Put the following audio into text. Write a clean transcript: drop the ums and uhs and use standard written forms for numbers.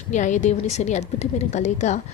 న్యాయదేవుని శని అద్భుతమైన కలయిక.